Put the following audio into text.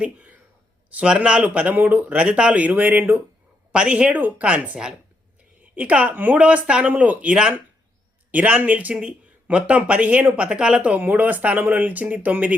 స్వర్ణాలు 13, రజతాలు 22, 17 కాంస్యాలు. ఇక మూడవ స్థానంలో ఇరాన్ నిలిచింది. మొత్తం 15 పతకాలతో మూడవ స్థానంలో నిలిచింది. 9.